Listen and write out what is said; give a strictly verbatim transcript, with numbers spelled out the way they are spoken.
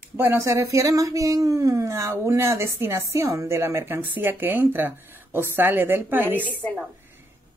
Bueno, se refiere más bien a una destinación de la mercancía que entra o sale del país. Dice no.